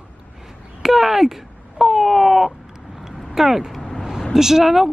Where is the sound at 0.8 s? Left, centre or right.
Centre.